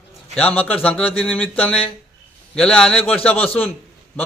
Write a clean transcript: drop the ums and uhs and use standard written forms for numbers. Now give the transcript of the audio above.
या मकर संक्रांतीनिमित्ताने गेल्या अनेक वर्षापासून.